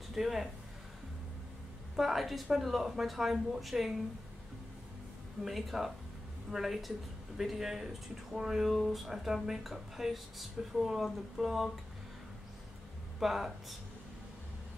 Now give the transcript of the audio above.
To do it. But I do spend a lot of my time watching makeup related videos, tutorials. I've done makeup posts before on the blog, but